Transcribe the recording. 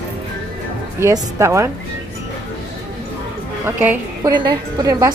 Yes, that one. Okay, put in there. Put in basket.